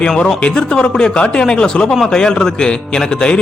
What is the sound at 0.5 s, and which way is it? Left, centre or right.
Speech, left.